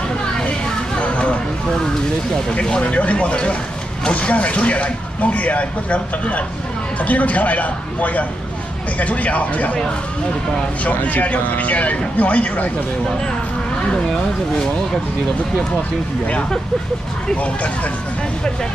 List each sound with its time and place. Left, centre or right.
0.9 s a sound: left
2.5 s speech: left
2.8 s speech: left
11.1 s speech: left
17.4 s speech: left